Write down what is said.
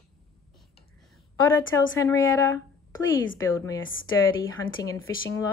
Otter tells Henrietta, "Please build me a sturdy hunting and fishing lodge."